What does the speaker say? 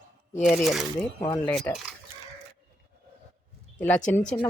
ఏరియల్ది 1 litre. ఇలా చిన్న చిన్న.